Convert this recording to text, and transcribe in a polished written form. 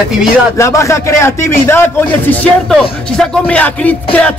Creatividad. La baja creatividad, oye, si es cierto. Si saco mi creatividad.